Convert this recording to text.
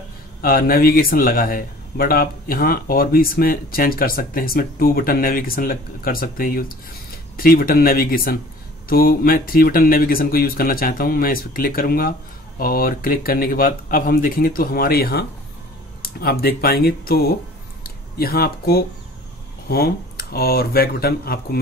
Navigation लगा है, but आप यहाँ और भी इसमें चेंज कर सकते हैं। इसमें 2 बटन नेविगेशन कर सकते हैं use, 3 button navigation. तो मैं 3 बटन नेविगेशन को यूज़ करना चाहता हूँ, मैं इस पर क्लिक करूँगा और क्लिक करने के बाद अब हम देखेंगे तो हमारे यहाँ आप देख पाएंगे तो यहाँ आपको होम और बैक बटन आपको।